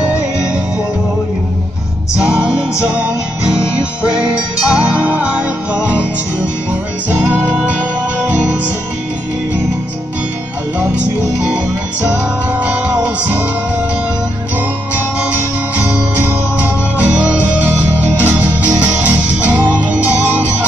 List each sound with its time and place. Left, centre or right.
0.0 s music: centre
2.1 s music: centre
6.7 s music: right
12.5 s music: right
15.8 s music: right